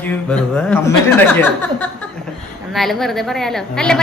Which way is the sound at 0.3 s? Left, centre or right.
Centre.